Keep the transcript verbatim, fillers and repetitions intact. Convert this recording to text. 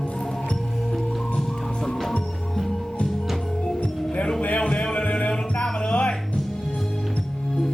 เร็วลูกเร็วเร็วเร็วเร็วเร็วลูกหน้ามาเลย